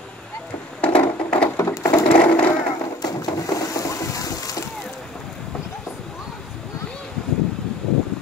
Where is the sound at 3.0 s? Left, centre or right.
Left.